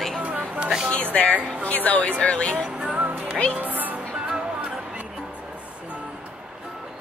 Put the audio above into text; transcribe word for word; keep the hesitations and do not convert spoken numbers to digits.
But he's there. He's always early. Right?